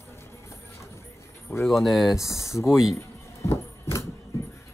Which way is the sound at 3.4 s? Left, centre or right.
Left.